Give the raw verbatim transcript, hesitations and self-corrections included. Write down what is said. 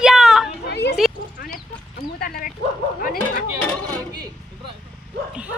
Yeah. మూతల్లో పెట్టు.